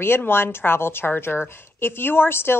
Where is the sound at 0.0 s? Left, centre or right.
Left.